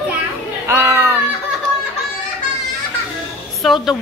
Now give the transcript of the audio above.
So the